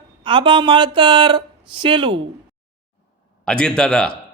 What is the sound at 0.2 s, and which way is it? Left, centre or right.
Speech, right.